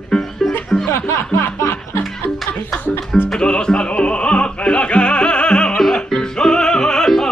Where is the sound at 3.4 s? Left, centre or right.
Left.